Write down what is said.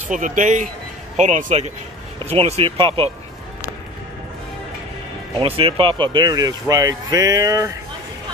For the day. Hold on a second. I just want to see it pop up. I want to see it pop up. There it is right there.